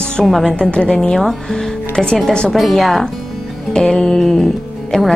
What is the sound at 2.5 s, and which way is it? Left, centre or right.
Speech, centre.